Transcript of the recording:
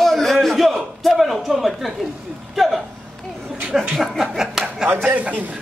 Yo, keba na uchoma tranquille. Keba.